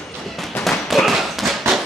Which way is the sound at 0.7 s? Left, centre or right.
Centre.